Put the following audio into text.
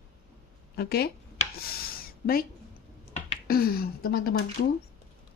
Oke, baik teman-temanku.